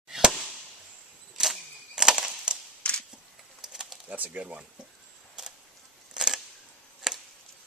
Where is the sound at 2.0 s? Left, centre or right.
Centre.